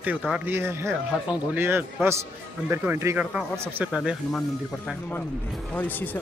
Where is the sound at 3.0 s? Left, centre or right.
Right.